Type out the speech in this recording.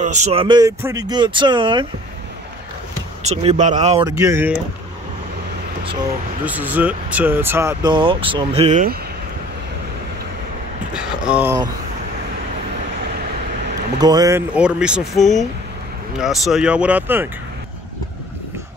So I made pretty good time. Took me about an hour to get here. So this is it, Ted's Hot Dogs. I'm here. I'm gonna go ahead and order me some food. I'll tell y'all what I think.